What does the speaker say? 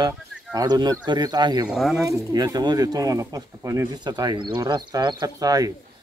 अडवणूक करीत आहे बा. याच्यामध्ये तुम्हाला स्पष्टपणे दिसत आहे, ह्यो रस्ता कच्चा आहे.